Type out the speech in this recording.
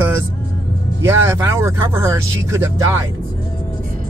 Because, yeah, if I don't recover her, she could have died.